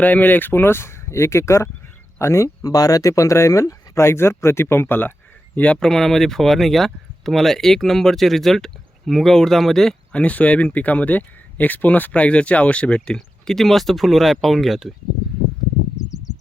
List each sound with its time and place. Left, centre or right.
0.0 s speech: left
2.6 s speech: left
5.5 s speech: centre
5.8 s speech: centre
10.1 s speech: centre